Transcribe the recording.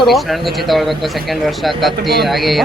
ಕೃಷ್ಣಗುಚ್ಚಿ ತಗೊಳ್ಬೇಕು, ಸೆಕೆಂಡ್ ವರ್ಷ ಕತ್ತಿ ಹಾಗೆ.